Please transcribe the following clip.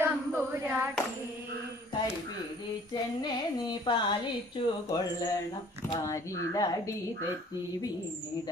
തമ്പുരാട്ടി. കൈപിടിച്ചെന്നെ നീ പാലിച്ചു കൊള്ളണം, പാരിലടി തെറ്റി വീണിട.